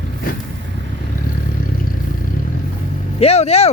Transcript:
เที่ยว เที่ยว